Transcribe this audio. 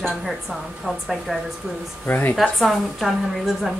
John Hurt song called Spike Driver's Blues. Right. That song, John Henry lives on.